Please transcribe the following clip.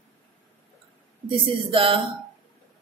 This is the